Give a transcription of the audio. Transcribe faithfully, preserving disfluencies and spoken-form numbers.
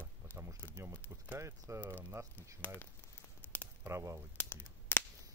Потому что днем отпускается, нас начинает в провал идти.